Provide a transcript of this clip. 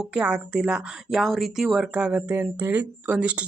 ಆಗ್ತಿಲ್ಲ, ಯಾವ ರೀತಿ ವರ್ಕ್ ಆಗುತ್ತೆ ಅಂಥೇಳಿ ಒಂದಿಷ್ಟು.